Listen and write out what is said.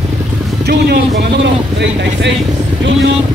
Junior con el número 36. Junior.